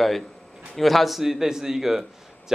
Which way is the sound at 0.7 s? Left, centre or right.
Centre.